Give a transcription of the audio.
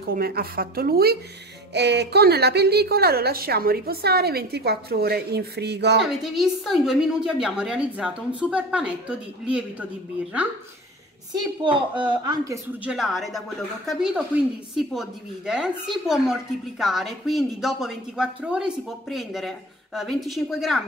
Come ha fatto lui. E con la pellicola lo lasciamo riposare 24 ore in frigo. Come avete visto, in 2 minuti abbiamo realizzato un super panetto di lievito di birra. Si può anche surgelare, da quello che ho capito, quindi si può dividere, si può moltiplicare, quindi dopo 24 ore si può prendere 25 grammi.